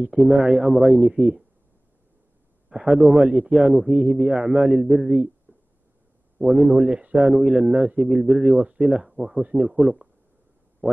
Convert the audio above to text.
لاجتماع أمرين فيه، أحدهما الإتيان فيه بأعمال البر، ومنه الإحسان إلى الناس بالبر والصلة وحسن الخلق.